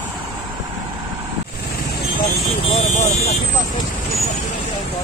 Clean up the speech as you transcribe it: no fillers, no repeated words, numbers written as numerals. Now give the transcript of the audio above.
Bora, bora. Aqui passou.